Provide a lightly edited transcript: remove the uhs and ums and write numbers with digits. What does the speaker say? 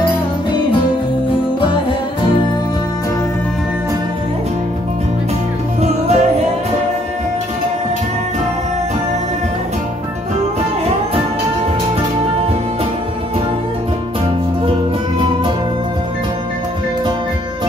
Tell me who I am, who I am, who I am.